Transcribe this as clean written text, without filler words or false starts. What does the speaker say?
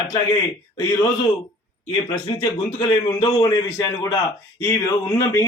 అట్లాగే ఈరోజు ఈ ప్రశ్నించే గొంతుకలు ఏమి ఉండవు అనే విషయాన్ని కూడా ఈ ఉన్న.